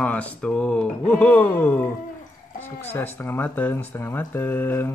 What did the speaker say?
Tuh, wuhu. Sukses setengah mateng, setengah mateng.